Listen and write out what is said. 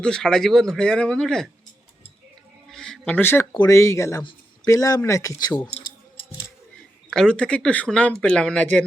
শুধু সারা জীবন ধরে জানো বন্ধুরা, মানুষের করেই গেলাম, পেলাম না কিছু, কারোর থেকে একটু সুনাম পেলাম না যে।